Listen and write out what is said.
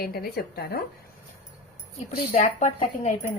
ఏంటని చెప్తాను. ఇప్పుడు ఈ back part cutting అయిపోయింది.